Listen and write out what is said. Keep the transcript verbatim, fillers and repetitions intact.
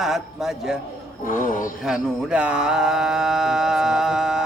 ఆత్మజ ఓ ఘనుడా.